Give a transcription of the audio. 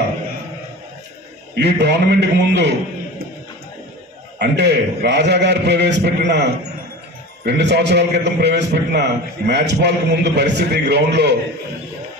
ఈ టోర్నమెంట్ కు ముందు అంటే రాజా గారు ప్రవేశపెట్టిన 2 సంవత్సరాల క్రితం ప్రవేశపెట్టిన మ్యాచ్ బాల్ కు ముందు పరిస్థితి గ్రౌండ్ లో.